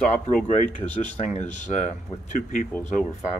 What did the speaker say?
Stop real great because this thing is, with two people, is over 5.